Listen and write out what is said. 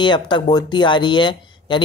अब तक बोलती आ रही है, यानी।